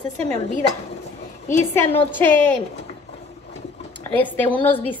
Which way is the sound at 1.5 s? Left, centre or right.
Left.